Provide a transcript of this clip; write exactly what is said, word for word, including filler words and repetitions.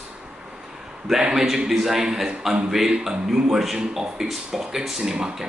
Blackmagic Design has unveiled a new version of its Pocket Cinema camera.